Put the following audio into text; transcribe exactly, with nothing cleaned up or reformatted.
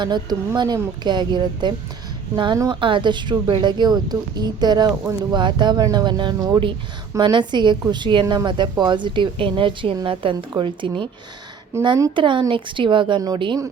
ಅನ್ನೋದು ತುಂಬಾ ಮುಖ್ಯ ಆಗಿರುತ್ತೆ. ನಾನು ಆದಷ್ಟು ಬೆಳಗ್ಗೆ ಹೊತ್ತು ಈ ಥರ ಒಂದು ವಾತಾವರಣವನ್ನು ನೋಡಿ ಮನಸ್ಸಿಗೆ ಖುಷಿಯನ್ನು ಮತ್ತು ಪಾಸಿಟಿವ್ ಎನರ್ಜಿಯನ್ನು ತಂದುಕೊಳ್ತೀನಿ. ನಂತರ ನೆಕ್ಸ್ಟ್ ಇವಾಗ ನೋಡಿ.